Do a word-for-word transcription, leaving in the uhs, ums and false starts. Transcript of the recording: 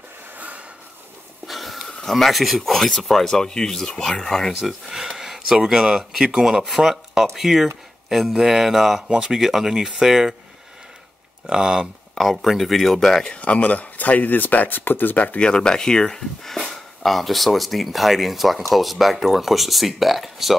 I'm actually quite surprised how huge this wire harness is. So we're gonna keep going up front, up here, and then uh, once we get underneath there, um, I'll bring the video back. I'm gonna tidy this back, put this back together back here, um, just so it's neat and tidy, and so I can close the back door and push the seat back. So.